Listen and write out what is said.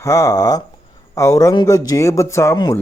हा औरंगजेबचा मुलगा.